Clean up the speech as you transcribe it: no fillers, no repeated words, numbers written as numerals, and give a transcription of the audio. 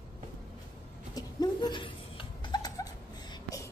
No.